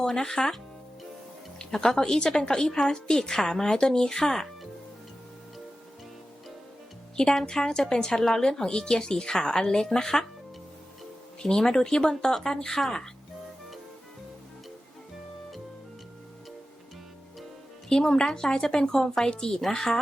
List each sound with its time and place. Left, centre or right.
0.0 s a woman's voice: centre
1.5 s music: centre
2.0 s a woman's voice: left
4.2 s speech: centre
7.4 s a woman's voice: centre
11.4 s a woman's voice: left
17.8 s a woman's voice: left
19.7 s speech: centre